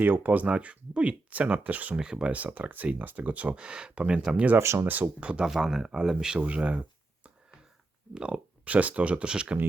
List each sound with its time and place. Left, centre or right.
0.0 s speech: right
2.0 s speech: centre
2.3 s speech: right
4.6 s speech: right
5.2 s speech: right
5.5 s speech: centre
6.4 s speech: right
8.1 s speech: right